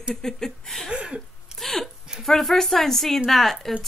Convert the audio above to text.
For the first time seeing that,